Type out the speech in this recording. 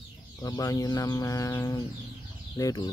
Qua bao nhiêu năm lê đuổi.